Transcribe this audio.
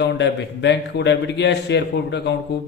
Account debit, bank को debit किया, share forfeit account को।